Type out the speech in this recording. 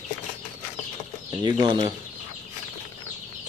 And you're gonna